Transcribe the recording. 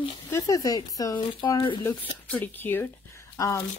This is it. So far it looks pretty cute.